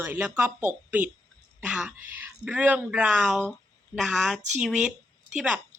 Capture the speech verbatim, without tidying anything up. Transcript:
แล้วก็ปกปิดนะคะ เรื่องราวนะคะชีวิตที่แบบ